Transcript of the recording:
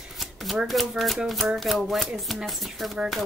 Virgo, Virgo, Virgo. What is the message for Virgo?